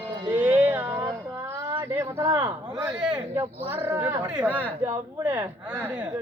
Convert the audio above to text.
டேய் ஆத்தா, டேய் மத்தலாம், இங்க பாருடா ஜம்முனு.